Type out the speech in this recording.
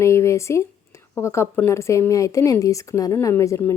నెయ్యి వేసి ఒక కప్పున్నర సేమియా అయితే నేను తీసుకున్నాను నా మెజర్మెంట్.